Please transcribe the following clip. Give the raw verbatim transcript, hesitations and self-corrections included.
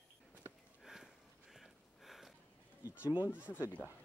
一文字せせりだ。